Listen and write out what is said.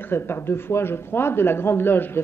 Par deux fois, je crois, de la Grande Loge de